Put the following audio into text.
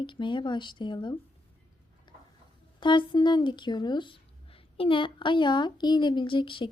Dikmeye başlayalım. Tersinden dikiyoruz. Yine ayağa giyilebilecek şekilde.